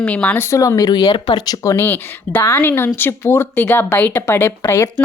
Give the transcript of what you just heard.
మీ మనసులో మీరు ఏర్పరచుకొని దాని నుంచి పూర్తిగా బయటపడే ప్రయత్నం.